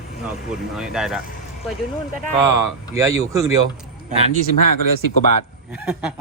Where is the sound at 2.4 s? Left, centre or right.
Centre.